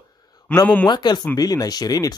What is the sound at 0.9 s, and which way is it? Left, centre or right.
Speech, left.